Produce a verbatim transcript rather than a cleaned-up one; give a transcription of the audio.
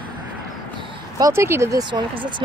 But I'll take you to this one because it's